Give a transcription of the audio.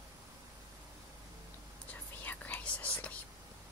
Sophia Grace asleep.